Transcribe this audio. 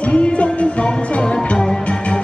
始終闖出頭。